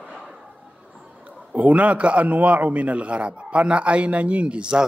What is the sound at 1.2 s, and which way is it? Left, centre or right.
A man's voice, right.